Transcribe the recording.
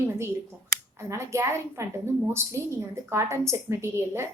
வந்து இருக்கும். அதனால கேதரிங் பேண்ட் வந்து மோஸ்ட்லி நீங்கள் வந்து காட்டன் செட் மெட்டீரியலில்.